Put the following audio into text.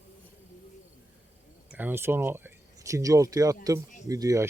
En son o ikinci oltayı attım. Videoyu.